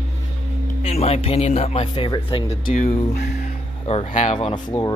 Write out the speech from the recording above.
In my opinion, not my favorite thing to do or have on a floor.